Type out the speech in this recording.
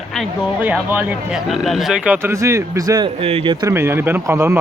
En doğru hevalê pêxember. Zekatınızı bize getirmeyin. Yani benim kanalım.